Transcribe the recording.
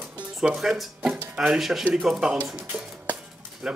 soit prête à aller chercher les cordes par en dessous. La